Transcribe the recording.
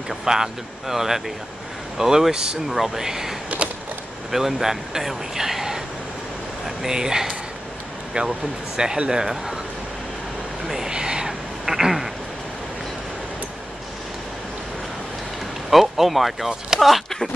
I found them. Oh, there they are. Lewis and Robbie. The Bill and Ben. There we go. Let me go up and say hello. Me. Oh my god.